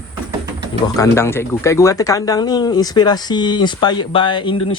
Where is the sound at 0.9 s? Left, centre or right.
Centre.